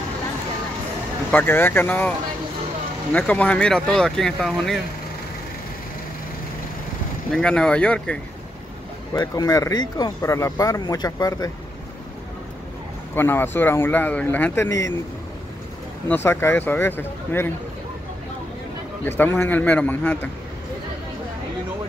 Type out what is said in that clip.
Para que vean que no es como se mira todo aquí en Estados Unidos. Venga a Nueva York, que puede comer rico, pero a la par muchas partes con la basura a un lado. Y la gente ni no saca eso a veces, miren. Y estamos en el mero Manhattan.